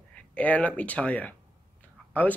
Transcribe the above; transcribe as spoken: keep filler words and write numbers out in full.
And let me tell you, I was